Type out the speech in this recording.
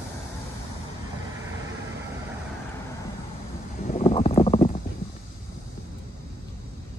(no speech)